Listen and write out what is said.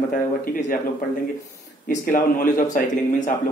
बताया हुआ, ठीक है, इसे आप लोग पढ़ लेंगे। इसके अलावा knowledge of cycling means आप लोग।